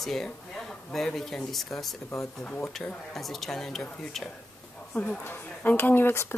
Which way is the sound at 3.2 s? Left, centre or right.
Centre.